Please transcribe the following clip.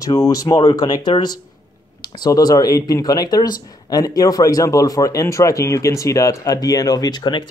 To smaller connectors. So those are 8-pin connectors. And here, for example, for end tracking, you can see that at the end of each connector,